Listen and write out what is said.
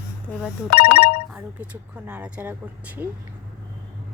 তো এবার দুধটা আরও কিছুক্ষণ নাড়াচাড়া করছি।